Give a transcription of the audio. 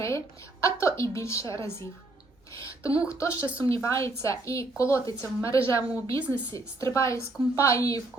А то і більше разів. Тому хто ще сумнівається і колотиться в мережевому бізнесі, стрибає з компанії в